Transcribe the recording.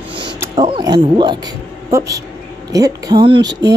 Oh, and look, oops, it comes in.